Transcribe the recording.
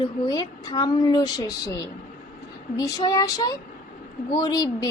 হয়ে থামল শেষে। বিষয় আশায় গরিব।